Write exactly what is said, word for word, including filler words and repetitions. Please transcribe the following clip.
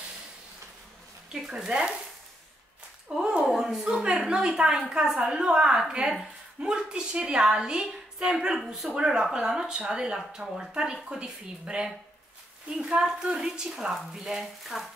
Che cos'è? Oh, mm. Super novità in casa Loacker, mm. Multicereali, sempre al gusto quello là con la nocciola dell'altra volta, ricco di fibre, in carto riciclabile.